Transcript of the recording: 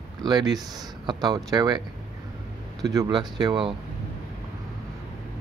Ladies atau cewek 17 Jewel.